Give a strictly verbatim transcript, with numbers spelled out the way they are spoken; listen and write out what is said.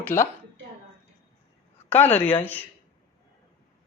उठला का आला रियांश?